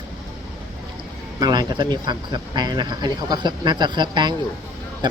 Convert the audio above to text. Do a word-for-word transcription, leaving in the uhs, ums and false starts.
บางร้านก็จะมีความเคลือบแป้งนะคะ อันนี้เขาก็เคลือบน่าจะเคลือบแป้งอยู่ แต่